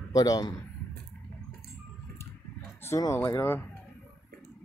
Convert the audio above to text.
But sooner or later,